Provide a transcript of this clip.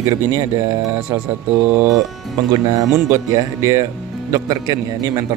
Grup ini ada salah satu pengguna Moonbot ya, dia Dr. Ken ya, ini mentor